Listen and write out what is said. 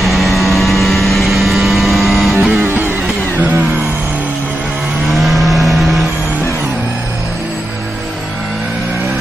(no speech)